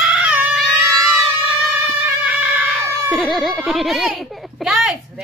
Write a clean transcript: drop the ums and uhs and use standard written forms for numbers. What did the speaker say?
Okay, guys.